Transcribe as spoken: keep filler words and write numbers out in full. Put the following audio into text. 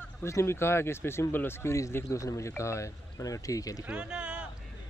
उसने भी कहा है कि इस पर सिंपल बस क्यूरीज लिख दो, उसने मुझे कहा है। मैंने कहा ठीक है, लिखूँगा।